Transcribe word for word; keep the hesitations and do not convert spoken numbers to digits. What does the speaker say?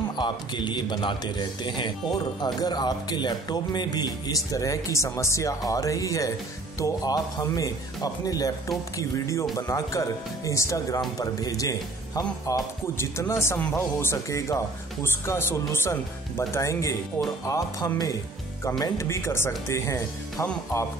आपके लिए बनाते रहते हैं। और अगर आपके लैपटॉप में भी इस तरह की समस्या आ रही है तो आप हमें अपने लैपटॉप की वीडियो बनाकर इंस्टाग्राम पर भेजें। हम आपको जितना संभव हो सकेगा उसका सॉल्यूशन बताएंगे और आप हमें कमेंट भी कर सकते हैं। हम आप।